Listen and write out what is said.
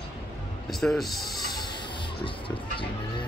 Esto es.